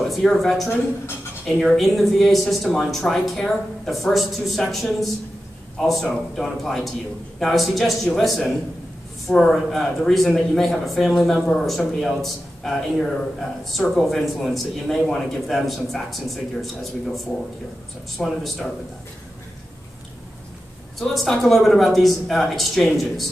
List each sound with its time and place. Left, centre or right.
0.0 s speech: centre
21.0 s speech: centre